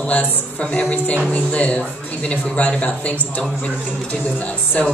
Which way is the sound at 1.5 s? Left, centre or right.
Left.